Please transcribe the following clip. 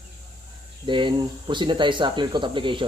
Then, proceed na tayo sa clear coat application.